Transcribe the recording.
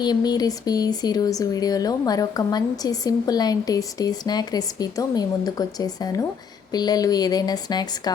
Yummy Recipes. ఈరోజు వీడియోలో మరొక మంచి simple and tasty snack రెసిపీతో మీ ముందుకు వచ్చేసాను. పిల్లలు ఏదైనా స్నాక్స్.